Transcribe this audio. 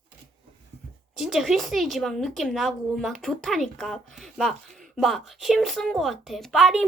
진짜 휘스이지 막 느낌 나고 막 좋다니까. 막 힘쓴 것 같아. 파리.